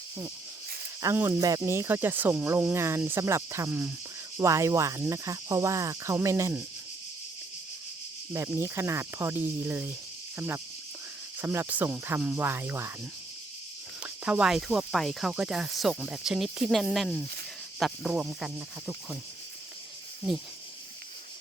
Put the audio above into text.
นี่ องุ่นแบบนี้เขาจะส่งโรงงานสำหรับทำไวน์หวานนะคะ เพราะว่าเขาไม่แน่น แบบนี้ขนาดพอดีเลยสำหรับส่งทำไวน์หวาน ถ้าไวน์ทั่วไปเขาก็จะส่งแบบชนิดที่แน่น ๆ ตัดรวมกันนะคะทุกคน นี่